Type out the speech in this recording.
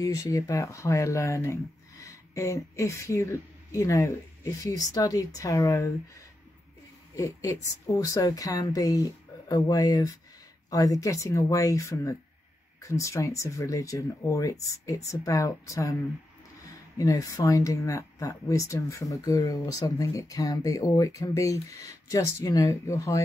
Usually about higher learning. And if you studied tarot, it's also can be a way of either getting away from the constraints of religion, or it's about you know, finding that wisdom from a guru or something. It can be, or it can be just, you know, your higher